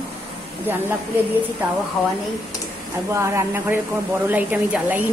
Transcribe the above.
জানলা খুলে দিয়েছি, তাও হাওয়া নেই। আর রান্নাঘরের কোনো বড় লাইট আমি জ্বালাই।